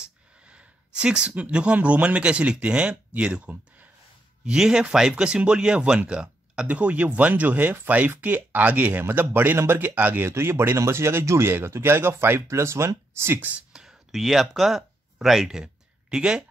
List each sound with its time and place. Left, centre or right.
0.0 s speech: centre
4.5 s speech: centre; by 13.4 s right
13.4 s speech: right
13.7 s a sound: centre